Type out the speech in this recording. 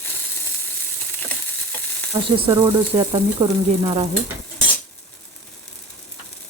असे सर्व डोसे आता मी करून घेणार आहे.